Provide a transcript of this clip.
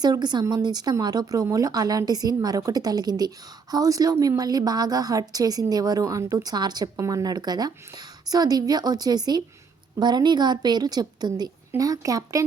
ఎపిసోడ్కి సంబంధించిన మరో ప్రోమోలో అలాంటి సీన్ మరొకటి తలిగింది. హౌస్లో మిమ్మల్ని బాగా హర్ట్ చేసింది ఎవరు అంటూ సార్ చెప్పమన్నాడు కదా. సో దివ్య వచ్చేసి భరణి గారి పేరు చెప్తుంది. నా కెప్టెన్.